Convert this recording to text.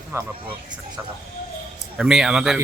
আমরা পুরো বিষয়টা সাজাবো। এমনি আমাদের।